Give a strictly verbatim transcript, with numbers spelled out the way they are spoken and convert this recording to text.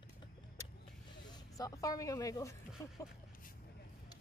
Stop farming Omegle.